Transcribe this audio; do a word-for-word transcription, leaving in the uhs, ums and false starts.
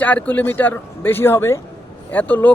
চার কিলোমিটার বেশি হবে। এত লোক।